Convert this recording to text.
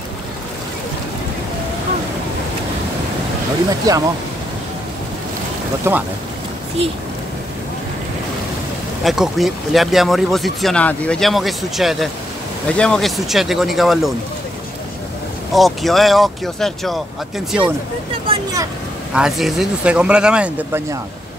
Lo rimettiamo? Hai fatto male? Sì. Ecco qui, li abbiamo riposizionati. Vediamo che succede. Vediamo che succede con i cavalloni. Occhio, occhio, Sergio, attenzione. Sono tutto bagnato. Ah sì, tu stai completamente bagnato.